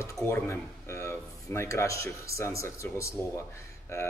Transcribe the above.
Хардкорним в найкращих сенсах цього слова.